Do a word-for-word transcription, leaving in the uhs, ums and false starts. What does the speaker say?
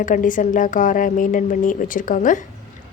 கண்டிஷனில் காரை மெயின்டைன் பண்ணி வச்சுருக்காங்க.